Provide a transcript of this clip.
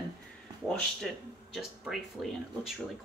Washed it just briefly and it looks really